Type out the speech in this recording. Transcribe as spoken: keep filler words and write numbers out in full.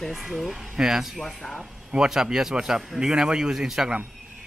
Facebook. Yes. WhatsApp. WhatsApp, yes, WhatsApp. Do you never use Instagram?